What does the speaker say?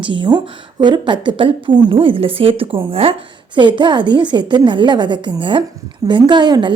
இஞ்சியும் ஒரு 10 பல் பூண்டும் இதில் சேர்த்துக்கோங்க. சேர்த்து அதையும் சேர்த்து நல்லா வதக்குங்க. வெங்காயம் நல்லா